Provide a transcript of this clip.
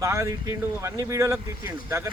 బాగా తిట్టిండు, అన్ని వీడియోలకు తిట్టిండు. దగ్గర.